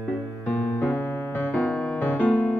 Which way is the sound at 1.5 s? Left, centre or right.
Centre.